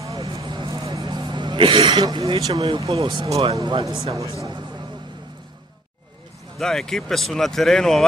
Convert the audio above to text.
Ićemo i u polu, ovaj, u valjda 7, 8. Da, ekipe su na terenu.